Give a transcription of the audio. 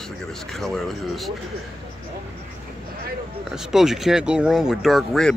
Look at this color, look at this. I suppose you can't go wrong with dark red.